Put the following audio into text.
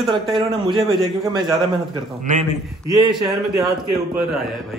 तो लगता है इन्होंने मुझे भेजा क्योंकि मैं ज्यादा मेहनत करता हूँ। नहीं नहीं, ये शहर में देहात के ऊपर आया है भाई।